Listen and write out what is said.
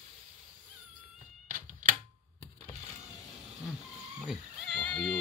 Wih, Wahyu.